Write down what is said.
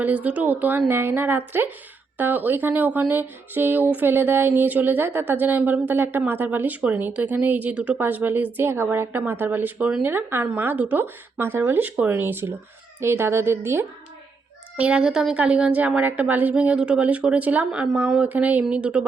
বালিশ দুটো ও তো আর নেয় না রাত্রে, তা ওইখানে ওখানে সেই ও ফেলে দেয়, নিয়ে চলে যায়। তা তার জন্য আমি ভাবলাম তাহলে একটা মাথার বালিশ করে নিই। তো এখানে এই যে দুটো পাশ বালিশ দিয়ে একেবারে একটা মাথার বালিশ করে নিলাম, আর মা দুটো মাথার বালিশ করে নিয়েছিল এই দাদাদের দিয়ে। এর আগে তো আমি কালীগঞ্জে আমার একটা বালিশ ভেঙে দুটো বালিশ করেছিলাম, আর মাও এখানে এমনি দুটো।